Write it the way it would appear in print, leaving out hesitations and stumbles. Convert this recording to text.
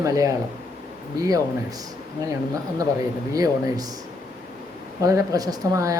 Malayalam, BA honours, അങ്ങനെയാണ് അന്ന് പറയുന്നത്. BA honours വളരെ പ്രശസ്തമായ.